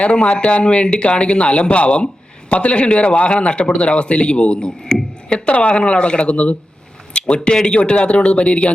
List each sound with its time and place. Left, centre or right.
0.0 s speech: left
7.1 s a sound: left
7.4 s speech: left